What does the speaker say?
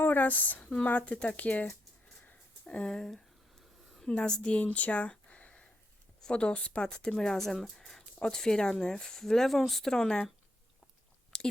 Oraz maty takie na zdjęcia. Wodospad tym razem otwierany w lewą stronę. I